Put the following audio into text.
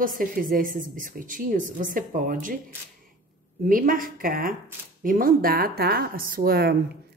Você fizer esses biscoitinhos, você pode me marcar, me mandar, tá? A sua.